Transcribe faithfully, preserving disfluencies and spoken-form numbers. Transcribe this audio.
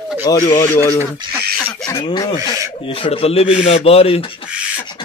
आ जाओ आ जाओ आ जाओ। ये शड़पल्ले भी जनाब बाहर ही।